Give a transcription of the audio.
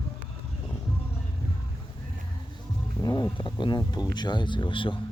Ну, так воно виходить. Ось.